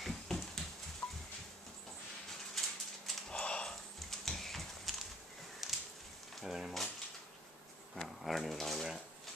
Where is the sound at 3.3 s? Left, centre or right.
Centre.